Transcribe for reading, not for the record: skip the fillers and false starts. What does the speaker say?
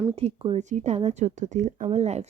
আমি ঠিক করেছি টানা 14 দিন আমার লাইফ।